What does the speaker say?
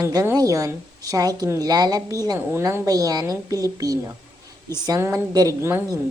Hanggang ngayon, siya ay kinilala bilang unang bayaning Pilipino, isang mandirigmang hindi.